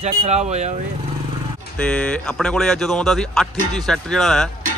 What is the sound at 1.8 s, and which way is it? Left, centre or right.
Speech, centre.